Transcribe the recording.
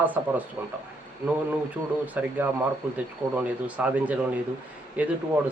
నిరాశపరుస్తూ ఉంటాం. నువ్వు చూడు, సరిగ్గా మార్కులు తెచ్చుకోవడం లేదు, సాధించడం లేదు, ఎదుటివాడు.